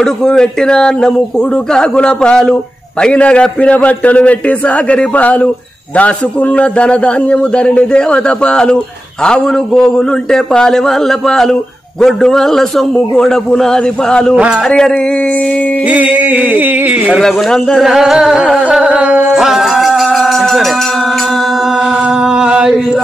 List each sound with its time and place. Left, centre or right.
0.0 s a man's voice: centre
15.9 s a sound: right
17.2 s a man's voice: centre
17.5 s a man's voice: centre
17.8 s music: centre
18.9 s music: right
19.2 s music: centre
22.1 s chant: centre